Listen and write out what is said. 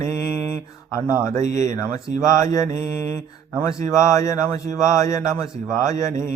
அநாதையே நம சிவாயனே. நம சிவாய நம சிவாய நம சிவாயனே.